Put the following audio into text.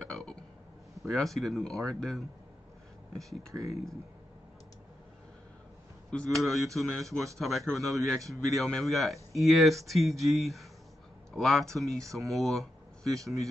Oh, but y'all see the new art though? That shit crazy. What's good on YouTube, man? It's your boy Top back here with another reaction video, man. We got ESTG, Lie to Me Some More official music.